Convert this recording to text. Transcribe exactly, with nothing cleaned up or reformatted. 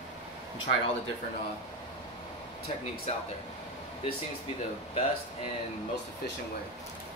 And tried all the different uh, techniques out there. This seems to be the best and most efficient way.